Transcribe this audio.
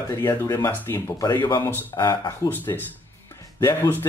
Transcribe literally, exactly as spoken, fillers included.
Batería dure más tiempo. Para ello vamos a ajustes. De ajustes.